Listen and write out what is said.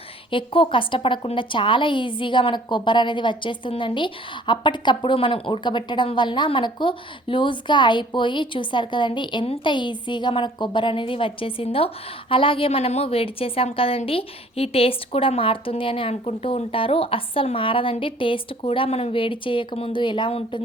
ఎక్కువ కష్టపడకుండా చాలా ఈజీగా మనకు కొబ్బరి అనేది వచ్చేస్తుందండి. అప్పటికప్పుడు మనం ఉడకబెట్టడం వలన మనకు లూజ్గా అయిపోయి చూసారు కదండి ఎంత ఈజీగా మనకు కొబ్బరి అనేది వచ్చేసిందో. అలాగే మనము వేడి చేసాం కదండి, ఈ టేస్ట్ కూడా మారుతుంది అని అనుకుంటూ ఉంటారు. అస్సలు మారదండి. టేస్ట్ కూడా మనం వేడి చేయకముందు ఎలా ఉంటుంది.